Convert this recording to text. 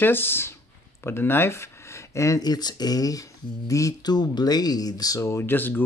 For the knife, and it's a D2 blade. So just